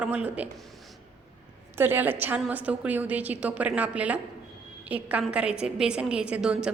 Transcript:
Normal होते. तर याला छान मस्त उकळी येऊ द्यायची. तोपर्यंत आपल्याला एक काम करायचे, बेसन घ्यायचे 2 चमचे.